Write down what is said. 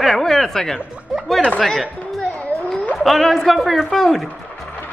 Hey, wait a second. Wait a second. Oh no, he's going for your food.